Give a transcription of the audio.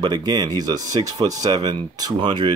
But again, he's a 6'7", 200.